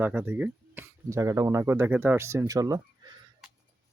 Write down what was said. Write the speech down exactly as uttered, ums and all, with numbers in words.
ঢাকা থেকে। জায়গাটা ওনাকেও দেখাতে আসছি ইনশাল্লাহ।